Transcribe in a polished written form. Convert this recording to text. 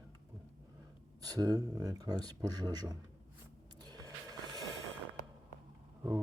Це якась пожежа.